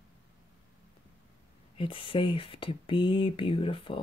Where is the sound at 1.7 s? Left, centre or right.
Left.